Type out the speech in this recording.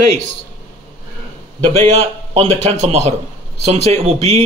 Place the Bay'ah on the 10th of Muharram. Some say it will be